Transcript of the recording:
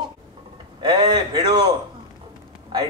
ए भिडू.